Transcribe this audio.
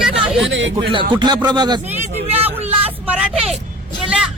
नाही. कुठल्या कुठल्या प्रभागात? मी दिव्या उल्हास मराठे गेल्या.